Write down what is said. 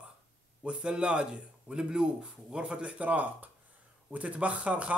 والثلاجة والبلوف وغرفة الاحتراق وتتبخر.